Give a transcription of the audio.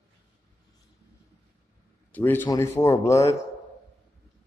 324, blood.